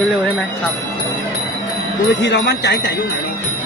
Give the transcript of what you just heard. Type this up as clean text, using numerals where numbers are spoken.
เร็วใช่ไหม ครับ บนเวทีเรามั่นใจตั้งแต่ยกไหนน้อง